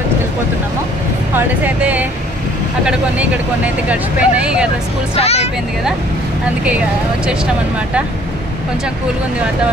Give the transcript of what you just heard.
వెళ్ళిపోతున్నాము. Holidays అయితే అక్కడ కొన్ని ఇక్కడ కొన్ని అయితే గడిచిపోయినాయి. ఇక స్కూల్ స్టార్ట్ అయిపోయింది కదా, అందుకే ఇక వచ్చేసినాం అనమాట. కొంచెం కూల్గా ఉంది వాతావరణం.